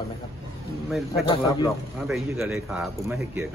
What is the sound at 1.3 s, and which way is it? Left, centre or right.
Speech, centre.